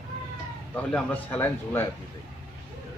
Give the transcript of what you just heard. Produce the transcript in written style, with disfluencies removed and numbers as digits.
তাহলে আমরা স্যালাইন ঝুলাইয়া দিয়ে দিই।